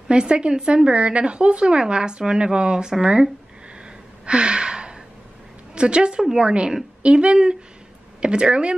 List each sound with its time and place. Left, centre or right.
0.1 s speech: right
4.3 s gasp: right
5.8 s speech: right